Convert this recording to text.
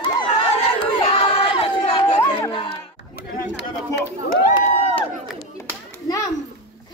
Naam.